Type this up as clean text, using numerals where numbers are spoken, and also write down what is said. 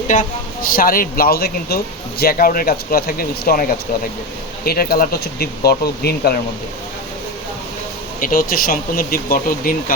একটা শাড়ির ব্লাউজে কিন্তু জ্যাকার্ডের কাজ করা থাকবে এবং স্টোনের কাজ করা থাকবে। এটার কালারটা হচ্ছে deep bottle green কালারের মধ্যে। এটা হচ্ছে সম্পূর্ণ deep bottle green.